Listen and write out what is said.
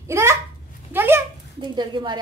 इधर आ, जल्दी आ। देख डर के मारे।